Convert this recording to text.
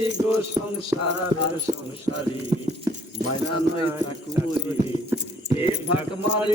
গো সংসার সংসারী, মায়না নয় ঠাকুরি এ ভাগ।